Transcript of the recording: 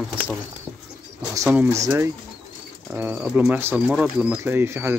نحصنهم. نحصنهم إزاي؟ قبل ما يحصل مرض، لما تلاقي في حاجة.